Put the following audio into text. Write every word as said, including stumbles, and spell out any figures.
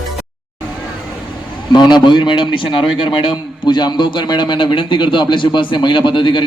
भावना Bhoir madam, निशा Narvekar madam, पूजा आमगावकर madam यांना विनंती करतो, आपल्या शुभ हस्ते महिला पदाधिकारी.